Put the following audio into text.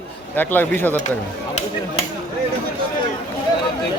1,20,000 টাকা।